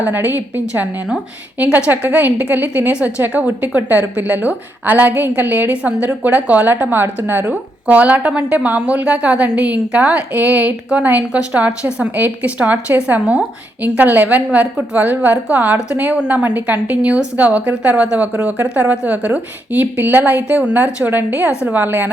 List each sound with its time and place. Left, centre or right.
0.0 s a woman's voice: right
7.9 s a woman's voice: right